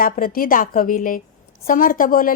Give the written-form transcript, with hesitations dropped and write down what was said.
प्रती दाखविले. समर्थ बोलले.